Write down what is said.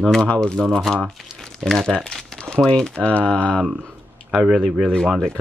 Nonoha was Nonoha, and at that point, I really, really wanted it.